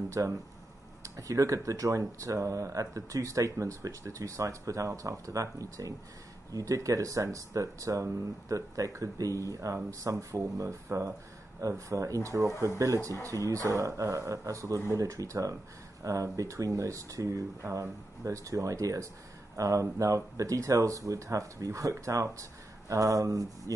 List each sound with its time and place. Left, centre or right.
0.1 s speech: right